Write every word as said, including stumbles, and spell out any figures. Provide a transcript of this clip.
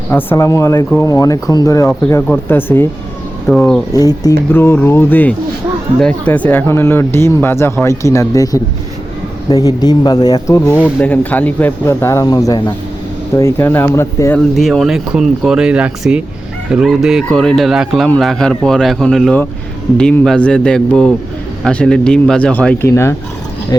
আসসালামু আলাইকুম। অনেকক্ষণ ধরে অপেক্ষা করতেছি, তো এই তীব্র রোদে দেখতেছি এখন হলো ডিম ভাজা হয় কি না দেখি দেখি ডিম ভাজা। এত রোদ দেখেন, খালি পায়ে পুরো দাঁড়ানো যায় না। তো এইখানে আমরা তেল দিয়ে অনেকক্ষণ করে রাখছি, রোদে করে এটা রাখলাম। রাখার পর এখন হলো ডিম ভাজে দেখবো আসলে ডিম ভাজা হয় কি না।